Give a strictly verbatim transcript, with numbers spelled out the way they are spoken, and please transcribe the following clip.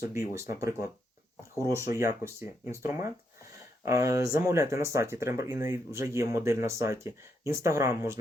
Собі, ось, наприклад, хорошої якості інструмент. Замовляйте на сайті Tremor, вже є модель на сайті. Інстаграм можна.